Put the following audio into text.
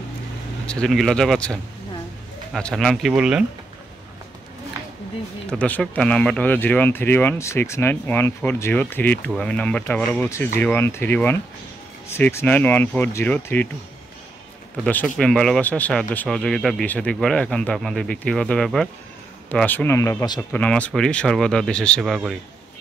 আচ্ছা, সেজন্য কি লজ্জা পাচ্ছেন? হ্যাঁ। আচ্ছা, নাম কি বললেন? দিঘি। তো দর্শক, তার নাম্বারটা হচ্ছে 01316914032। আমি নাম্বারটা আবারও বলছি, 01316914032। তো দর্শক, প্রেম ভালোবাসা, সাহায্য সহযোগিতা, বিয়ে শাদী করা একান্ত আপনাদের ব্যক্তিগত ব্যাপার। তো আসুন আমরা পাঁচ ওয়াক্ত নামাজ পড়ি, সর্বদা দেশের সেবা করি।